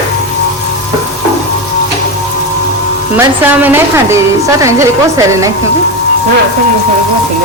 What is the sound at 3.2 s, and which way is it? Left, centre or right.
A woman's voice, centre.